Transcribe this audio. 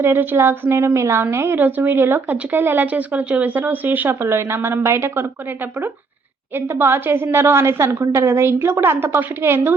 రుచిలాక్స్. నేను మీ లావణ్య. ఈరోజు వీడియోలో కజ్జికాయలు ఎలా చేసుకోవాలో చూపిస్తాను. స్వీట్ షాపుల్లో అయినా మనం బయట కొనుక్కునేటప్పుడు ఎంత బాగా చేసిండారో అనేసి అనుకుంటారు కదా, ఇంట్లో కూడా అంత పర్ఫెక్ట్గా ఎందుకు